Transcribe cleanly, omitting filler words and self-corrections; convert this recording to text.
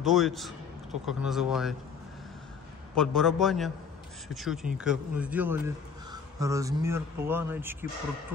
Дойц, кто как называет. Под барабаня. Все четенько сделали. Размер планочки.